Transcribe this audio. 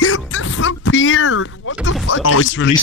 You disappeared! What the fuck? Oh, it's really